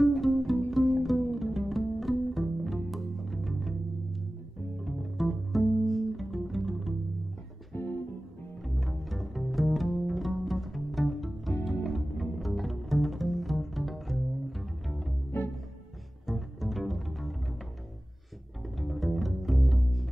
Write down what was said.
(no speech)